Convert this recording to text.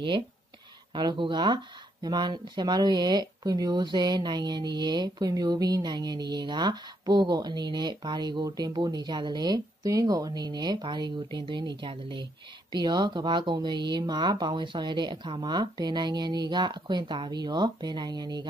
ရယ်။ နောက်တစ်ခုက မြန်မာဆရာမတို့ရဲ့ဖွံ့ဖြိုးဆဲနိုင်ငံတွေရဲ့ ဖွံ့ဖြိုးပြီးနိုင်ငံတွေရဲ့က ပို့ကုန်အနေနဲ့ဘာတွေကိုတင်ပို့နေကြသလဲ၊ သွင်းကုန်အနေနဲ့ဘာတွေကိုတင်သွင်းနေကြသလဲ၊ ပြီးတော့ကမ္ဘာကုန်သွယ်ရေးမှာပါဝင်ဆောင်ရွက်တဲ့အခါမှာ ဘယ်နိုင်ငံတွေကအခွင့်သာပြီးတော့ ဘယ်နိုင်ငံတွေက